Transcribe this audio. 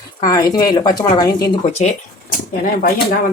இதுவே இல்லை, பச்சை மிளகாயும் தீர்ந்து போச்சு. ஏன்னா என் பையன் தான் வந்து.